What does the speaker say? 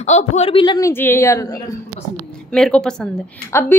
और four wheeler नहीं चाहिए यार, मेरे को पसंद है। अब भी।